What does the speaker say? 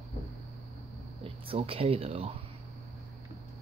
It's okay though.